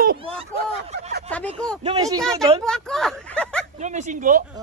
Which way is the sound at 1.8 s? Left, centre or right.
Centre.